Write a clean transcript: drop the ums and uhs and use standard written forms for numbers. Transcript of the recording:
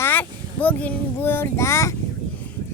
Bugün burada.